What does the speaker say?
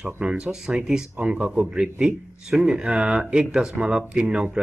सक्नुहुन्छ 37 अङ्कको वृद्धि 1.39।